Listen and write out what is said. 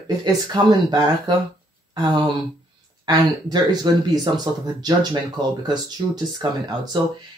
It is coming back, and there is going to be some sort of a judgment call because truth is coming out. So